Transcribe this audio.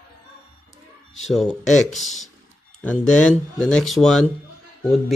So x. And then the next one would be